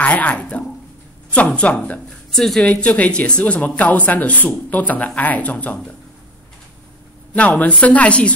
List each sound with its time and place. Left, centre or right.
0.0 s speech: centre
2.0 s a sound: centre
2.6 s speech: centre
7.3 s speech: centre